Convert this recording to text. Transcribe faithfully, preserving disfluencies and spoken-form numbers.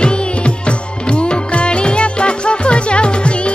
ମୁଁ କାଳିଆ ପାଖକୁ ଯାଉଛି।